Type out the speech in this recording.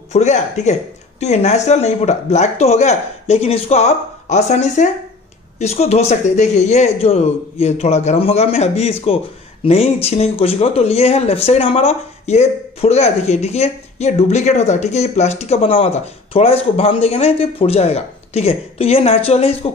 फूट गया, ठीक है। तो ये नेचुरल नहीं फूटा, ब्लैक तो हो गया, लेकिन इसको आप आसानी से इसको धो सकते हैं। देखिए ये जो ये थोड़ा गर्म होगा, मैं अभी इसको नहीं छीनने की कोशिश करूँ तो ये है लेफ्ट साइड हमारा, ये फूट गया, देखिए, ठीक है। ये डुप्लीकेट होता है, ठीक है, ये प्लास्टिक का बना हुआ था, थोड़ा इसको बांध देंगे ना तो ये फूट जाएगा, ठीक है। तो ये नेचुरल है, इसको।